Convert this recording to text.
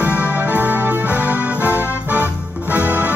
(no speech)